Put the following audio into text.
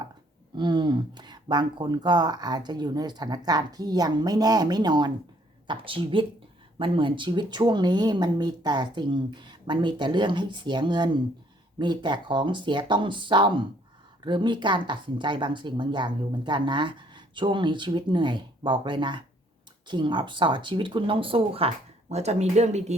บางคนก็อาจจะอยู่ในสถานการณ์ที่ยังไม่แน่ไม่นอนกับชีวิต มันเหมือนชีวิตช่วงนี้มันมีแต่เรื่องให้เสียเงิน มีแต่ของเสียต้องซ่อม หรือมีการตัดสินใจบางสิ่งบางอย่างอยู่เหมือนกันนะ ช่วงนี้ชีวิตเหนื่อยบอกเลยนะ King of Swords ชีวิตคุณต้องสู้ค่ะ เมื่อจะมีเรื่องดีๆ